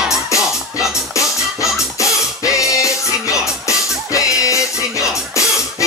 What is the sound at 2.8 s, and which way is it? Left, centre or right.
Music, left.